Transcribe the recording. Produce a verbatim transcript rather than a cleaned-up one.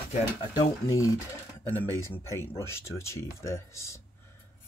Again, I don't need an amazing paintbrush to achieve this.